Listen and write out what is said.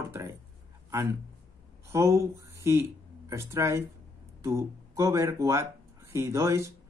Portrait, and how he strives to cover what he does.